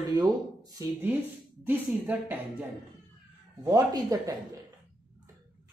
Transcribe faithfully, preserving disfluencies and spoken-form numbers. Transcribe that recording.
You see this, this is the tangent. What is the tangent?